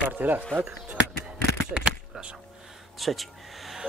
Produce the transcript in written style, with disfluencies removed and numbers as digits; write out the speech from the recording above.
Czwarty raz, tak? Czwarty. Trzeci, przepraszam. Trzeci.